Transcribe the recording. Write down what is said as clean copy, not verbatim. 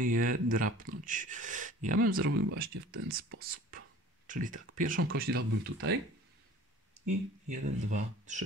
Je drapnąć. Ja bym zrobił właśnie w ten sposób. Czyli tak, pierwszą kość dałbym tutaj i 1, 2, 3.